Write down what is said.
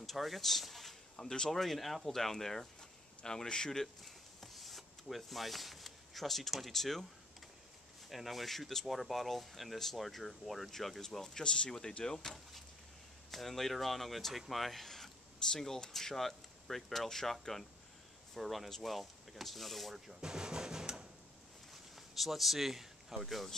Targets. There's already an apple down there. I'm going to shoot it with my trusty 22, and I'm going to shoot this water bottle and this larger water jug as well, just to see what they do. And then later on I'm going to take my single shot break barrel shotgun for a run as well against another water jug. So let's see how it goes.